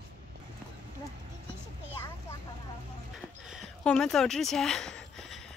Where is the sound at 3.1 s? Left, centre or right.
Centre.